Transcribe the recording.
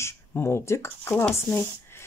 Молдик классный.